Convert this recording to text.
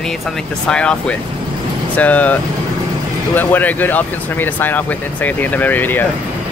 Need something to sign off with. So, what are good options for me to sign off with and say at the end of every video?